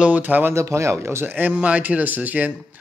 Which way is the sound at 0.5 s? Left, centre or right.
Right.